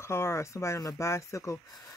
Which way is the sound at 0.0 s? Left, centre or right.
Left.